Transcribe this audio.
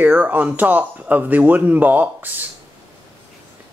Here on top of the wooden box.